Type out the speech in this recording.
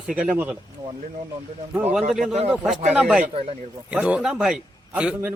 ಸಿಗಲ್ಲೇ ಮೊದಲು. ಒಂದರಿಂದ ಒಂದು ಫಸ್ಟ್ ನಮ್ಮ ಬಾಯಿ, ಫಸ್ಟ್ ನಮ್ಮ ಬಾಯಿ ಅದು.